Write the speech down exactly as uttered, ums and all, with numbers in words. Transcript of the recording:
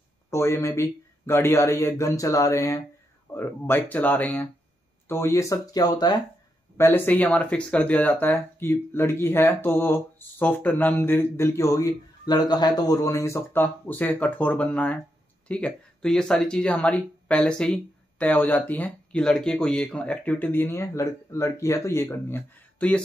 टोए में भी गाड़ी आ रही है, गन चला रहे हैं और बाइक चला रहे हैं। तो ये सब क्या होता है, पहले से ही हमारा फिक्स कर दिया जाता है कि लड़की है तो वो सॉफ्ट नर्म दिल, दिल की होगी, लड़का है तो वो रो नहीं सकता, उसे कठोर बनना है, ठीक है। तो ये सारी चीज़ें हमारी पहले से ही तय हो जाती हैं कि लड़के को ये एक्टिविटी देनी है, लड़, लड़की है तो ये करनी है। तो ये।